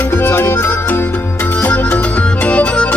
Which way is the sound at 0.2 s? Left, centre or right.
Left.